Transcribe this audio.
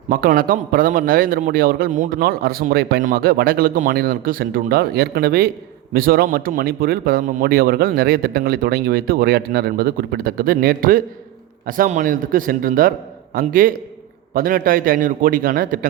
மக்கள் வணக்கம். பிரதமர் நரேந்திர மோடி அவர்கள் 3 நாள் அரசுமுறை பயணமாக வடகிழக்கு மாநிலங்களுக்கு சென்றுள்ளார். ஏற்கனவே மிசோரம் மற்றும் மணிப்பூரில் பிரதமர் மோடி அவர்கள் நிறைய திட்டங்களை தொடங்கி வைத்து உரையாற்றினார் என்பது குறிப்பிடத்தக்கது. நேற்று அசாம் மாநிலத்துக்கு சென்றிருந்தார். அங்கே 18,500 கோடிக்கான திட்டங்கள்.